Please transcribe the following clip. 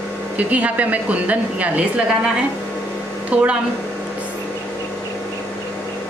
क्योंकि यहाँ पे हमें कुंदन या लेस लगाना है। थोड़ा हम।